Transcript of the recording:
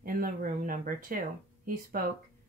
in the room number 2. He spoke.